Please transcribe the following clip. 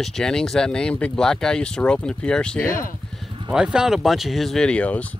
Jennings, that name, big black guy used to rope in the PRCA? Yeah. Well, I found a bunch of his videos.